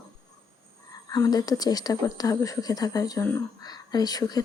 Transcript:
আমাদের তো চেষ্টা করতে হবে সুখে থাকার জন্য। আর এই সুখে।